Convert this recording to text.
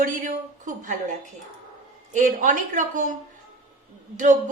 শরীরও খুব ভালো রাখে। এর অনেক রকম দ্রব্য।